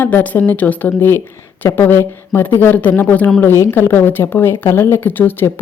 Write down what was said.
దర్శన్ని చూస్తుంది. చెప్పవే, మరిది గారు తిన్న భోజనంలో ఏం కలిపావో చెప్పవే, కళ్ళల్లోకి చూసి చెప్పు.